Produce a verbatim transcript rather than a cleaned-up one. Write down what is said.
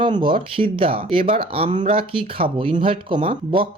নম্বর খিদ্দা, এবার আমরা কি খাবো, ইনভার্ট কমা। বক।